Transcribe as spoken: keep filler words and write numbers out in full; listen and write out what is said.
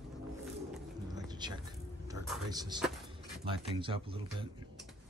I like to check Dark Crisis, light things up a little bit.